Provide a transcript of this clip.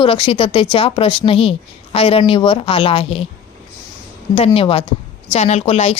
सुरक्षिततेचा प्रश्नही ऐरणीवर आला आहे. धन्यवाद. चॅनल को लाइक.